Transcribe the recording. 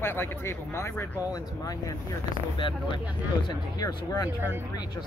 Flat like a table. My red ball into my hand here. This little bad boy goes into here. So we're on turn 3, just.